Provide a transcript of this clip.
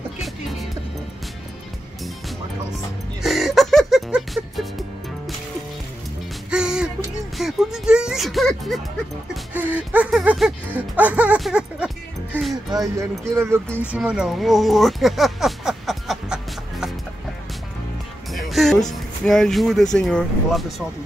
O que que tem ali? Uma calcinha. O que que é isso? Ai, já não queira ver o que tem em cima não, um horror. Deus, me ajuda, Senhor. Olá pessoal, tudo